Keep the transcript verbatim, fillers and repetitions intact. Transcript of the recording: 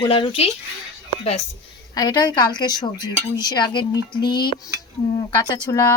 গোলা রুটি, ব্যাস। আর এটা ওই কালকের সবজি, পুঁই শাকের মিটলি, কাঁচা ছোলা।